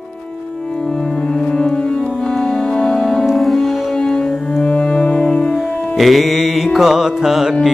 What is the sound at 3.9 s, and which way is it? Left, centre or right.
Music, centre.